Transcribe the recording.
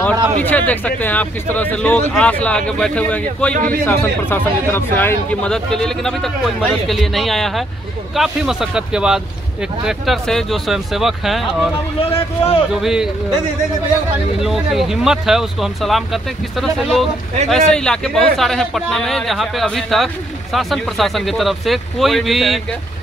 और पीछे देख सकते हैं आप किस तरह से लोग आस लगा के बैठे हुए हैं कि कोई भी शासन प्रशासन की तरफ से आए इनकी मदद के लिए, लेकिन अभी तक कोई मदद के लिए नहीं आया है। काफ़ी मशक्कत के बाद एक ट्रैक्टर से जो स्वयंसेवक हैं और जो भी इन लोगों की हिम्मत है उसको हम सलाम करते हैं। किस तरह से लोग ऐसे इलाके बहुत सारे हैं पटना में जहां पे अभी तक शासन प्रशासन की तरफ से कोई भी।